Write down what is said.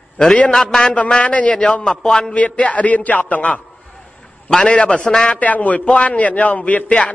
រៀនអត់បានប្រមាណទេញាតិញោម 1000 វាតៈរៀនចប់ទាំងអស់។ បានន័យថាប្រស្នាទាំង1000 ញាតិញោម វាតៈ។